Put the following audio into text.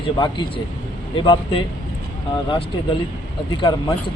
જે બાકી છે એ બાબતે રાષ્ટ્રીય દલિત અધિકાર મંચ.